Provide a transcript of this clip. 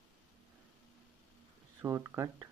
Shortcut.